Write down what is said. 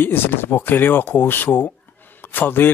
Zilizopokelewa kuhusu fadhila.